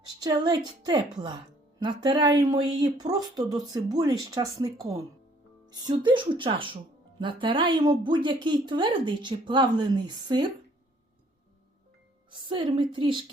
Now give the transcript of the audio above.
Ще ледь тепла. Натираємо її просто до цибулі з часником. Сюди ж у чашу натираємо будь-який твердий чи плавлений сир. Сир ми трішки